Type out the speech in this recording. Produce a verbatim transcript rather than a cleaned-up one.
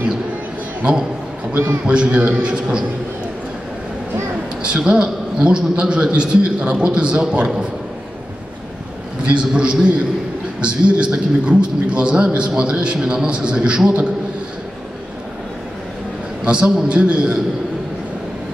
Нет. Но об этом позже я еще скажу. Сюда можно также отнести работы зоопарков, где изображены звери с такими грустными глазами, смотрящими на нас из-за решеток. На самом деле